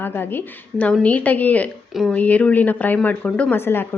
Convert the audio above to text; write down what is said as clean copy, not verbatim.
ಹಾಗಾಗಿ ನಾವು ನೀಟಾಗಿ ಈರುಳ್ಳಿನ ಫ್ರೈ ಮಾಡಿಕೊಂಡು ಮಸಾಲೆ ಹಾಕೊಂಡು.